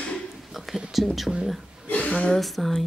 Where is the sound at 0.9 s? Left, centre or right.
Centre.